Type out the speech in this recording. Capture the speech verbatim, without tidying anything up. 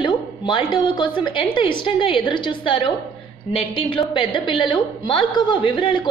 Maltova కోసం ఎంత ఇష్టంగా ఎదురు చూస్తారో, నెట్టింట్లో పెద్ద పిల్లలు మాల్కోవా వివరాల.